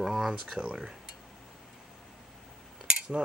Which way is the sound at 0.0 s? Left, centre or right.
Centre.